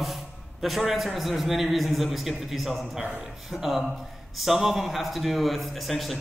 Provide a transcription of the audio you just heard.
The short answer is there's many reasons that we skip the PCells entirely. Some of them have to do with essentially